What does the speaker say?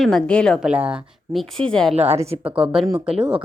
మగ్గే లోపల మిక్సీ జార్లో అరచిప్ప కొబ్బరి ముక్కలు, ఒక